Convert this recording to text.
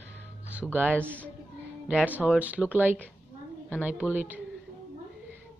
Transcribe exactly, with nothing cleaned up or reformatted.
So guys, that's how it's look like when I pull it.